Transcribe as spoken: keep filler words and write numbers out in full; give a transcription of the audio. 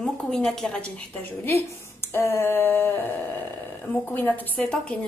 المكونات اللي غادي نحتاجو ليه آه مكونات بسيطة وكاينين.